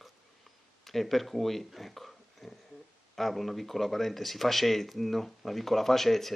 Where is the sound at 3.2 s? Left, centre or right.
Centre.